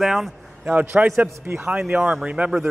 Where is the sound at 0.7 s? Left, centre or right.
Right.